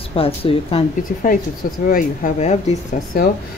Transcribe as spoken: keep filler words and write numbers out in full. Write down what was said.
Part, so you can beautify it with whatever you have. I have this tassel.